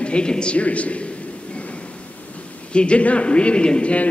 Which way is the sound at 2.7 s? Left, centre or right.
Left.